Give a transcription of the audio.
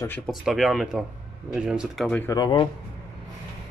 Jak się podstawiamy, to jedzie MZK Wejherowo.